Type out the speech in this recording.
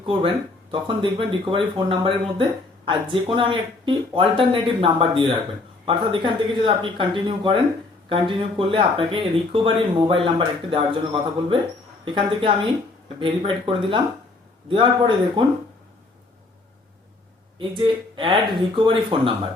করবেন তখন দেখবেন রিকভারি ফোন নাম্বারের মধ্যে আর যে কোনো আমি একটি অল্টারনেটিভ নাম্বার দিয়ে রাখবেন। অর্থাৎ এখান থেকে যদি আপনি কন্টিনিউ করেন, কন্টিনিউ করলে আপনাকে recovery mobile number একটি দেওয়ার জন্য কথা বলবে। এখান থেকে আমি ভেরিফাইড করে দিলাম। দেওয়ার পরে দেখুন এই যে add recovery phone number.